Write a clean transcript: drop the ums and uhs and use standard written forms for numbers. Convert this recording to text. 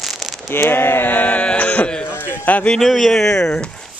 Yeah! Happy New Year!